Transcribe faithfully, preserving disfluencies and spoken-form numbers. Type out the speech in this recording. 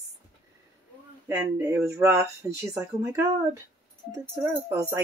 And it was rough. And she's like, oh my God, that's rough. I was like,